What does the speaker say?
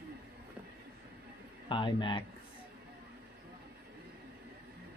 IMAX.